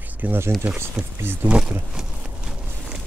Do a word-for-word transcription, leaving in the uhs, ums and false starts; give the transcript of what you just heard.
Wszystkie narzędzia, wszystko w pizdu mokre.